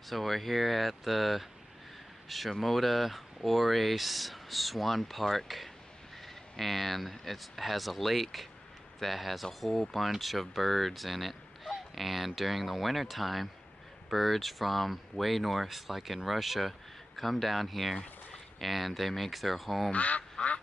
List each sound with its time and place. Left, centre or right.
0.1 s speech: centre
19.9 s speech: left